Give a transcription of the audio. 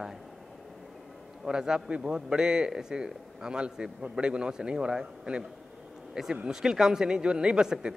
है। और अज़ाब कोई बहुत बड़े ऐसे अमाल से, बहुत बड़े गुनाहों से नहीं हो रहा है, यानी ऐसे मुश्किल काम से नहीं जो नहीं बच सकते थे।